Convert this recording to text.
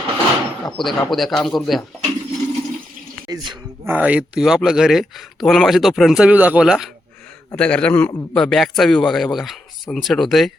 कापू द्या, कापू द्या, काम करू द्या. हा, ह्यो आपलं घर आहे. तुम्हाला मागाशी तो फ्रंटचा व्ह्यू दाखवला, आता घरच्या बॅकचा व्ह्यू बघा. हे बघा, सनसेट होतंय.